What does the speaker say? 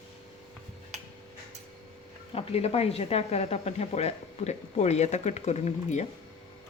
आपल्याला पाहिजे त्या आकारात आपण ह्या पोळी आता कट करून घेऊया.